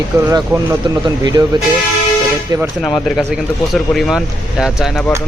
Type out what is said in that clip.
করে রাখুন নতুন নতুন ভিডিও পেতে। তো দেখতে পাচ্ছেন আমাদের কাছে কিন্তু প্রচুর পরিমাণ চায়না বাটন।